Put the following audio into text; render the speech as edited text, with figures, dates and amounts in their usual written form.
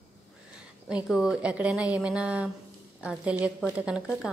మీకు ఎక్కడైనా ఏమైనా తెలియకపోతే కనుక.